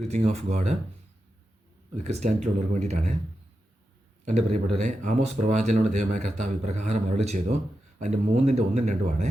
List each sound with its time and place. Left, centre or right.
0.0 s speech: right
2.0 s speech: right
4.3 s speech: right